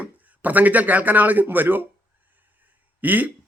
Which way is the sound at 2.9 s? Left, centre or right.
Right.